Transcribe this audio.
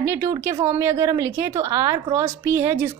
Magnitude के form में अगर हम लिखें तो R cross P है, जिसको।